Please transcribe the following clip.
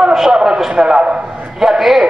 Τους αγρότες στην Ελλάδα. Γιατί;